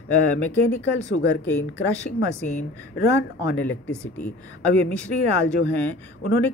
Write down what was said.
Mechanical sugar cane crushing machine run on electricity. अब ये मिश्री लाल जो हैं उन्होंने